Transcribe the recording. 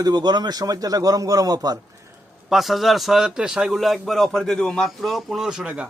দিব গরমের সময় একটা গরম গরম অফার, 5000 6000 টাকার শাড়িগুলো একবার অফার দিয়ে দেবো মাত্র 1500 টাকা।